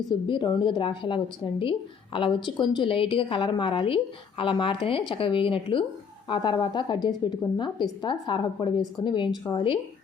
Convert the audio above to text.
సుబ్బి రౌండ్గా ద్రాక్షలాగా వచ్చిందండి. అలా వచ్చి కొంచెం లైట్గా కలర్ మారాలి. అలా మారితేనే చక్కగా వేగినట్లు. ఆ తర్వాత కట్ చేసి పెట్టుకున్న పిస్తా సారపప్పు కూడా వేసుకుని వేయించుకోవాలి.